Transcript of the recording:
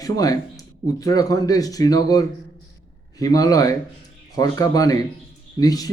সময় উত্তরাখণ্ডের শ্রীনগর হিমালয় হরকা বানে।